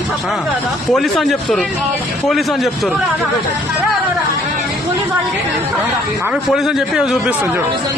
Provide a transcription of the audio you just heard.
Police అని చెప్తారు, police అని చెప్తారు. ఆమె పోలీసు అని చెప్పి చూపిస్తుంది చూడు.